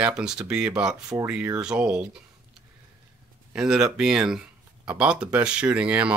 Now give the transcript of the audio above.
Happens to be about 40 years old. Ended up being about the best shooting ammo.